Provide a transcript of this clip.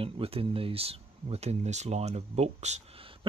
Within this line of books. But